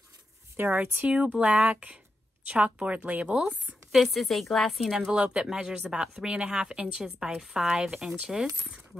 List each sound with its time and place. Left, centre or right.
0.6 s a woman's voice: right
1.0 s speech: right
3.9 s speech: centre
4.9 s speech: centre